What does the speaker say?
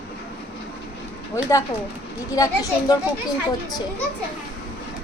ওই দেখো দিদিরা কি সুন্দর কুকিং করছে। ঠিক আছে।